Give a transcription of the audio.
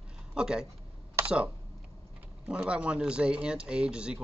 Okay, so what if I wanted to say int age is equal